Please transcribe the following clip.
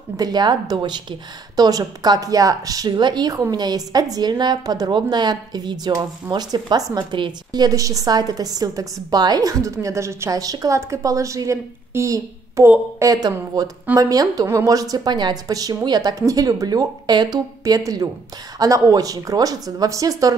Для дочки. Тоже, как я шила их, у меня есть отдельное подробное видео, можете посмотреть. Следующий сайт — это Siltex Buy. Тут у меня даже чай с шоколадкой положили. И по этому вот моменту вы можете понять, почему я так не люблю эту петлю. Она очень крошится, во все стороны.